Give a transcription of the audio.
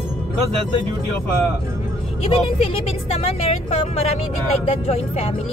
Because that's the duty of a Even in Philippines naman, meron pang marami din like that joint family.